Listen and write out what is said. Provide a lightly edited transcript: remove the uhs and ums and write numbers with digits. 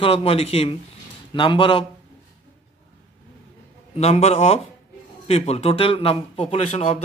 মই লিখিম number of people, total population of.